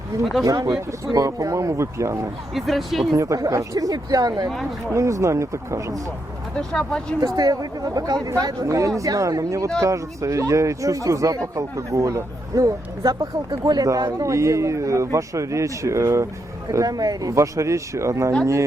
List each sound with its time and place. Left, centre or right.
0.4 s speech: right
2.6 s speech: centre
3.2 s speech: right
4.9 s speech: right
6.6 s speech: centre
7.2 s speech: right
8.6 s speech: right
13.5 s speech: right
16.7 s speech: right
17.3 s speech: right